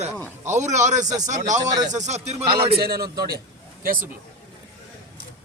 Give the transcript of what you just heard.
ಅವ್ರು RSS, ನಾವು RSS, ತೀರ್ಮಾನ ಮಾಡಿ. ಏನೇನು ಅಂತ ನೋಡಿ ಕೇಸುಗಳು.